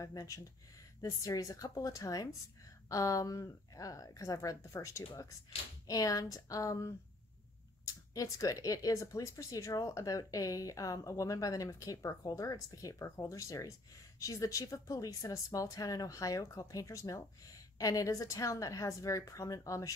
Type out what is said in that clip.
I've mentioned this series a couple of times because I've read the first two books, and it's good. It is a police procedural about a woman by the name of Kate Burkholder. It's the Kate Burkholder series. She's the chief of police in a small town in Ohio called Painter's Mill, and it is a town that has a very prominent Amish